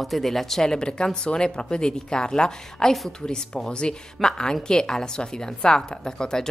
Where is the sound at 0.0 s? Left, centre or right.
Centre.